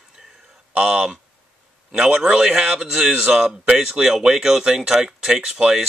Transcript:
Now what really happens is basically a Waco thing takes place.